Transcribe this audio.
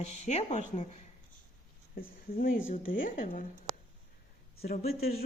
А ще можна знизу дерева зробити.